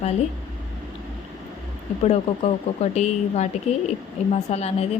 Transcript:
ఇప్పుడు ఒక్కొక్కటి వాటికి ఈ మసాలా అనేది.